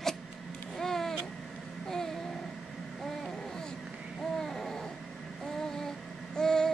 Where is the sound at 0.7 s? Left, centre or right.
Centre.